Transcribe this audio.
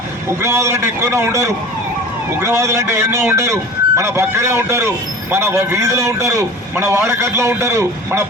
ఉగ్రవాదులు అంటే ఎక్కువనే ఉండరు, ఉగ్రవాదులు అంటే ఎన్నో ఉంటారు, మన పక్కనే ఉంటారు, మన వీధిలో ఉంటారు, మన వాడకట్లో ఉంటారు, మన.